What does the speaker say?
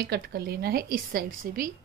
Cut कर लेना है इस साइड से भी।